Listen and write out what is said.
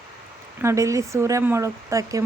ನೋಡಿ, ಇಲ್ಲಿ ಸೂರ್ಯ ಮುಳುಗ್ತಕ್ಕೆ.